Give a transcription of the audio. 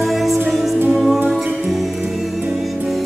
Means more to me.